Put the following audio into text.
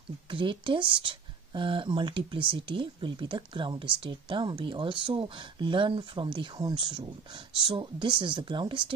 Greatest multiplicity will be the ground state term. We also learn from the Hund's rule. So this is the ground state.